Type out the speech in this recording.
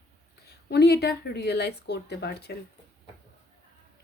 উনি এটা রিয়েলাইজ করতে পারছেন।